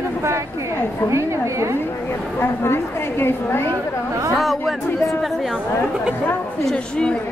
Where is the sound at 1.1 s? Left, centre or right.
Right.